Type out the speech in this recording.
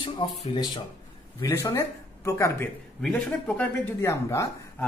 Of relation, রিলেশনের প্রকারভেদ। রিলেশনের প্রকারভেদ যদি আমরা